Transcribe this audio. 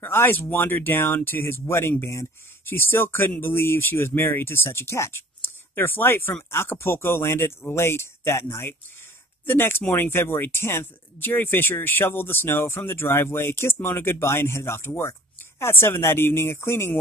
Her eyes wandered down to his wedding band. She still couldn't believe she was married to such a catch. Their flight from Acapulco landed late that night. The next morning, February 10th, Jerry Fisher shoveled the snow from the driveway, kissed Mona goodbye, and headed off to work. At 7 that evening, a cleaning